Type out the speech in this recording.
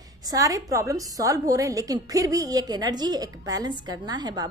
सारे problem solve हो रहे हैं, लेकिन फिर भी एक एनर्जी, एक बैलेंस करना है बाबा।